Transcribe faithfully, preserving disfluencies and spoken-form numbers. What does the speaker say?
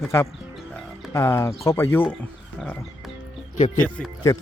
นะครับ อ่าครบอายุ เจ็ดสิบเจ็ด